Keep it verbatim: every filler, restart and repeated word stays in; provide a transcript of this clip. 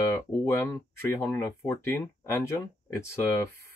O M three hundred fourteen engine. It's a